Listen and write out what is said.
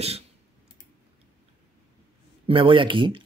Me voy aquí.